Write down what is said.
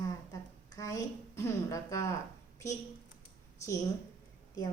ตะไคร้ แล้วก็พริก ขิงเตรียม